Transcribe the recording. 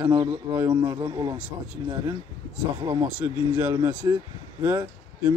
Kənar rayonlardan olan sakinlərin saxlaması, dincəlməsi və demək.